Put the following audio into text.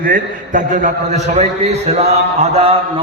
তার জন্য আপনাদের সবাইকে সালাম, আদাব।